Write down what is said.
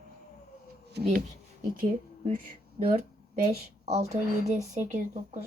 1, 2, 3, 4, 5, 6, 7, 8, 9.